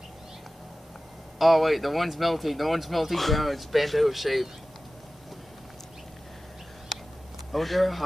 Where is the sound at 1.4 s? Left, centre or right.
Centre.